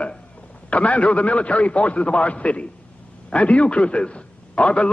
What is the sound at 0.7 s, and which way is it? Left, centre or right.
A man's voice, left.